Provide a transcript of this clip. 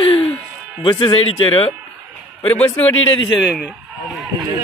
Bus side ఇచ్చారు. మరి బస్సును కూడా ఈడే తీసేది.